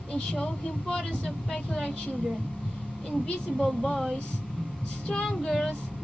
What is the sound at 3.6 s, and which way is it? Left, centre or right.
Speech, centre.